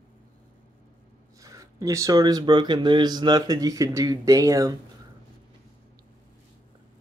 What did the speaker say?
Your sword is broken. There's nothing you can do. Damn.